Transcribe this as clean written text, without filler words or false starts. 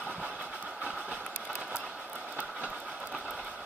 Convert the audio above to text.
(no speech)